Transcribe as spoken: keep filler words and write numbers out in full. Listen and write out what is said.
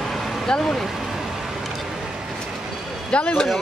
Jhalmuri. Jhalmuri.